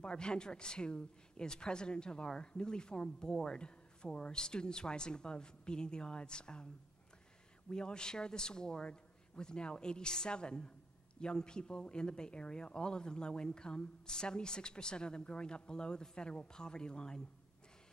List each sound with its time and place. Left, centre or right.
0.0 s speech: left
7.7 s speech: centre